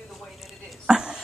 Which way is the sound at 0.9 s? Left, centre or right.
Centre.